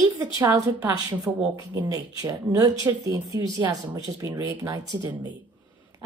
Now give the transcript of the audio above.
The childhood passion for walking in nature nurtured the enthusiasm which has been reignited in me.